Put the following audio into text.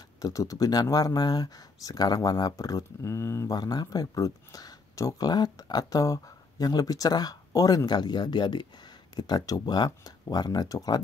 Tertutupi dengan warna. Sekarang warna perut. Warna apa ya perut? Coklat atau yang lebih cerah? Oranye kali ya adik-adik. Kita coba warna coklat.